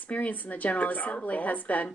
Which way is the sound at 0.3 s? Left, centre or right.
Left.